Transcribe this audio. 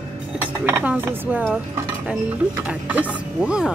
It's £3 as well. And look at this one.